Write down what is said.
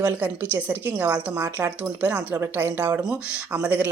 వాళ్ళు కనిపించేసరికి ఇంకా వాళ్ళతో మాట్లాడుతూ ఉండిపోయాను. అంతలో ట్రైన్ రావడము, అమ్మ దగ్గర.